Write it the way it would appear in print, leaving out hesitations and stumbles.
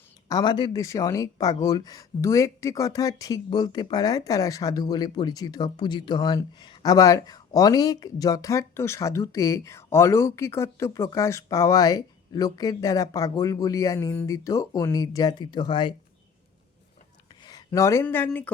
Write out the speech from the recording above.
আমাদের দেশে অনেক পাগল দু একটি কথা ঠিক বলতে পারায় তারা সাধু বলে পরিচিত পূজিত হন। আবার অনেক যথার্থ সাধুতে অলৌকিকত্ব প্রকাশ পাওয়ায় লোকের দ্বারা পাগল বলিয়া নিন্দিত ও নির্যাতিত হয়। নরেন্দার নিকট।